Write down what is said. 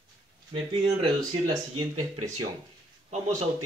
Me piden reducir la siguiente expresión. Vamos a